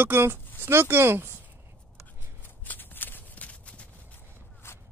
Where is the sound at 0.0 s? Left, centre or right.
Right.